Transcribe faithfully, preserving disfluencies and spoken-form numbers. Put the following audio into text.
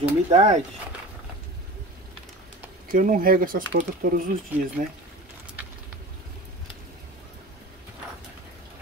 De umidade, que eu não rego essas plantas todos os dias, né?